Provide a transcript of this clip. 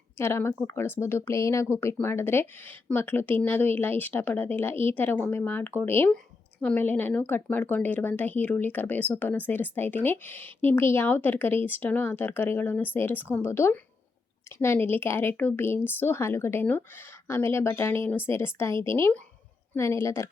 ಆರಾಮಾಗಿ ಕೊಟ್ಟು ಕಳಿಸ್ಬೋದು. ಪ್ಲೇನಾಗಿ ಉಪ್ಪಿಟ್ಟು ಮಾಡಿದ್ರೆ ಮಕ್ಕಳು ತಿನ್ನೋದು ಇಲ್ಲ, ಇಷ್ಟಪಡೋದಿಲ್ಲ. ಈ ಥರ ಒಮ್ಮೆ ಮಾಡಿಕೊಡಿ. ಆಮೇಲೆ ನಾನು ಕಟ್ ಮಾಡ್ಕೊಂಡಿರುವಂಥ ಈರುಳ್ಳಿ, ಕರಿಬೇವು ಸೊಪ್ಪನ್ನು ಸೇರಿಸ್ತಾ ಇದ್ದೀನಿ. ನಿಮಗೆ ಯಾವ ತರಕಾರಿ ಇಷ್ಟನೋ ಆ ತರಕಾರಿಗಳನ್ನು ಸೇರಿಸ್ಕೊಬೋದು. ನಾನಿಲ್ಲಿ ಕ್ಯಾರೆಟು, ಬೀನ್ಸು, ಆಲೂಗಡ್ಡೆನೂ ಆಮೇಲೆ ಬಟಾಣಿಯನ್ನು ಸೇರಿಸ್ತಾ ಇದ್ದೀನಿ. ನಾನೆಲ್ಲ ತರಕಾರಿ.